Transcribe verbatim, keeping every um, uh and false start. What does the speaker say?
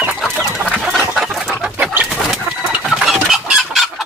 (no speech)